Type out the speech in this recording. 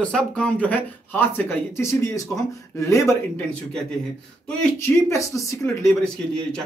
सब काम जो है हाथ से करिए, इसीलिए इसको हम लेबर इंटेंसिव कहते हैं। तो ये cheapest skilled labour इसके लिए।